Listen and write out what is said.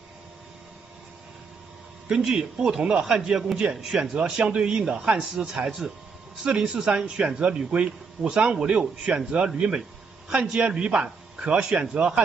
根据不同的焊接工件，选择相对应的焊丝材质。4043选择铝硅，5356选择铝镁。焊接铝板可选择焊。